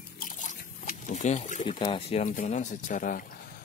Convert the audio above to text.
Oke, kita siram teman-teman secara